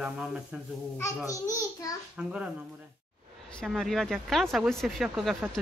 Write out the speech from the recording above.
La mamma è senza È finito? Ancora no, amore. Siamo arrivati a casa, questo è il fiocco che ha fatto.